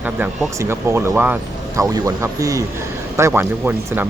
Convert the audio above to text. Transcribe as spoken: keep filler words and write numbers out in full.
ครับอย่างพวกสิงคโปร์หรือว่าเถาหยวนครับที่ไต้หวันทุกคนสนาม